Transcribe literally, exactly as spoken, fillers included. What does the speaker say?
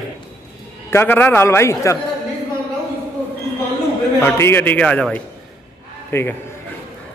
क्या कर रहा है राहुल भाई? चल हाँ ठीक है ठीक है, आजा भाई, ठीक है।